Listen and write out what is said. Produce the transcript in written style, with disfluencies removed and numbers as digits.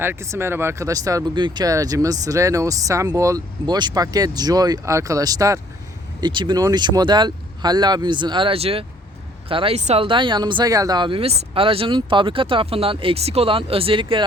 Herkese merhaba arkadaşlar. Bugünkü aracımız Renault Symbol boş paket Joy arkadaşlar. 2013 model Halil abimizin aracı. Karahisar'dan yanımıza geldi abimiz. Aracının fabrika tarafından eksik olan özellikleri.